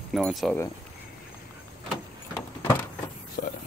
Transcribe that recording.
No one saw that. So.